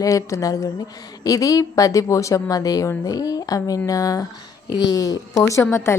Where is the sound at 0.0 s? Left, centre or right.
Left.